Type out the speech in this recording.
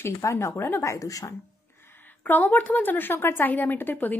শিল্পায়ন, নগরায়ন ও বায়ু দূষণ। ক্রমবর্ধমান জনসংখ্যার চাহিদা মেটাতে প্রতি।